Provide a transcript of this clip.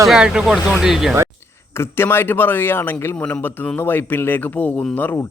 ആയിട്ട് കൊടുത്തുകൊണ്ടിരിക്കുകയാണ്. കൃത്യമായിട്ട് പറയുകയാണെങ്കിൽ മുനമ്പത്ത് നിന്ന് വൈപ്പിനിലേക്ക് പോകുന്ന.